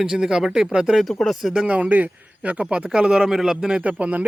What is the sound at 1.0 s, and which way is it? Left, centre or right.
Speech, centre.